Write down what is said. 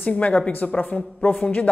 5 megapixels para profundidade.